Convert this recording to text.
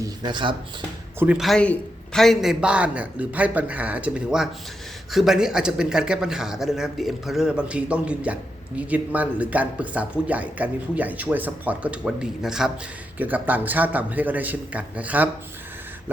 นะครับ คุณมีไพ่ในบ้านน่ะหรือไพ่ปัญหาจะหมายถึงว่า คือใบนี้อาจจะเป็นการแก้ปัญหาก็ได้นะครับ The Emperor บางทีต้องยืนหยัดยึดมั่น หรือการปรึกษาผู้ใหญ่ การมีผู้ใหญ่ช่วย support ก็ถือว่าดีนะครับ เกี่ยวกับต่างชาติต่างประเทศก็ได้เช่นกันนะครับ